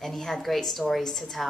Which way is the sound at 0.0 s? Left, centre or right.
Centre.